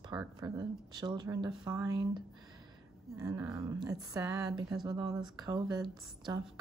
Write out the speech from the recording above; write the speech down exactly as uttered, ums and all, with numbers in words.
Park for the children to find. And um, it's sad because with all this COVID stuff.